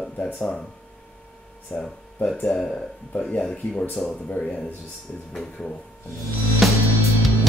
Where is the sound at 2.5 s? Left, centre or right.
Centre.